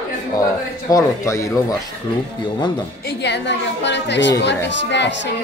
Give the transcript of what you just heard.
A Palotai Lovas Klub, jól mondom? Igen, nagyon. Palotai Sport és Verseny.